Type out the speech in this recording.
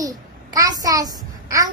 Kasas.